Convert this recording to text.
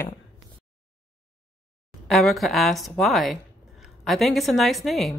Erica asked, why? I think it's a nice name.